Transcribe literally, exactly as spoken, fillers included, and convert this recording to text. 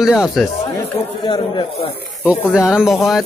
Deyapsiz. Men to'qqiz yarim deyapman. To'qqiz yarim baho.